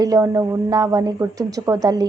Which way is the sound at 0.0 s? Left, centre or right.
Centre.